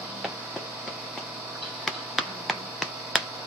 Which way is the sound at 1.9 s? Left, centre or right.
Centre.